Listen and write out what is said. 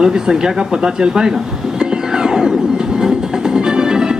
की संख्या का पता चल पाएगा?